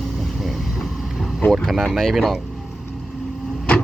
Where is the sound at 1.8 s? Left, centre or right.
Centre.